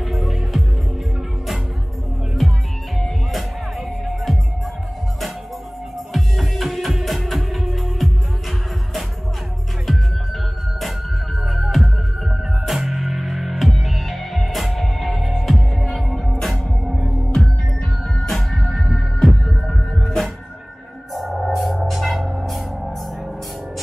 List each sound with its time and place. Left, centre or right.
0.0 s music: centre
4.0 s music: centre
6.1 s music: centre
9.8 s music: centre
17.0 s hum: centre
18.0 s music: centre